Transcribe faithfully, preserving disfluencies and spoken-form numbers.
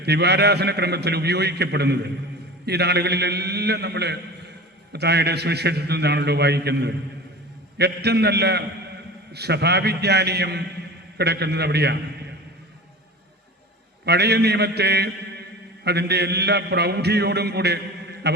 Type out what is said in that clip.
ദൈവാരാധന ക്രമത്തിൽ ഉപയോഗിക്കപ്പെടുന്നത്. ഈ നാളുകളിലെല്ലാം നമ്മൾ മത്തായിയുടെ സുവിശേഷത്തിൽ നിന്നാണല്ലോ വായിക്കുന്നത്. ഏറ്റവും നല്ല സഭാവിജ്ഞാനീയം കിടക്കുന്നത് അവിടെയാണ്. പഴയ നിയമത്തെ അതിന്റെ എല്ലാ പ്രൗഢിയോടും കൂടെ.